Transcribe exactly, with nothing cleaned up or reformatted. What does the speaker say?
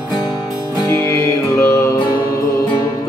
She ain't loved.